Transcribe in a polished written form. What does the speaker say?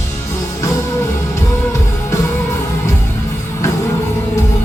(no speech)